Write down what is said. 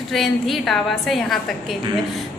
Train थी इटावा से यहाँ तक के लिए।